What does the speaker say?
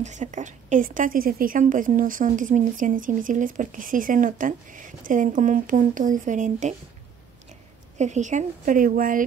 A sacar. Estas, si se fijan, pues no son disminuciones invisibles porque sí se notan, se ven como un punto diferente, se fijan, pero igual.